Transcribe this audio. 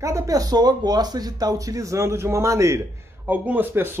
Cada pessoa gosta de estar utilizando de uma maneira. Algumas pessoas